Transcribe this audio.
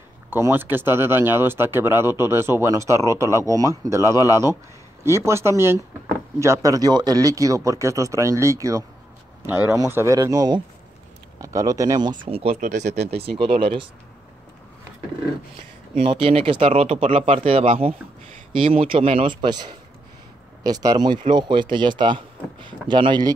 Cómo es que está de dañado, está quebrado todo eso. Bueno, está roto la goma de lado a lado. Y pues también ya perdió el líquido, porque estos traen líquido. A ver, vamos a ver el nuevo. Acá lo tenemos, un costo de $75. No tiene que estar roto por la parte de abajo y mucho menos pues estar muy flojo. Este ya está, ya no hay líquido.